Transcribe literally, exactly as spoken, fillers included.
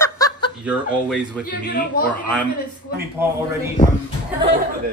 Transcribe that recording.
You're always with You're me, or I'm. Me, Paul, already. I'm, I'm over this.